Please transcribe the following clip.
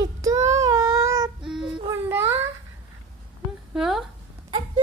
Itu Bunda. Hah?